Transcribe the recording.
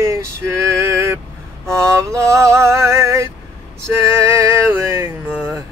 Ship of light sailing the